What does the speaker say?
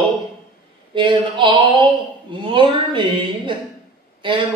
In all learning and